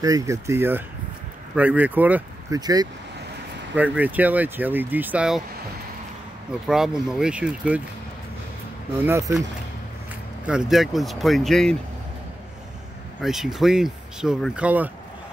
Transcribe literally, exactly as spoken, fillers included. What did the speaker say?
Okay, you got the uh, right rear quarter, good shape. Right rear taillights, L E D style. No problem, no issues, good. No nothing. Got a deck lids, plain Jane. Nice and clean, silver in color.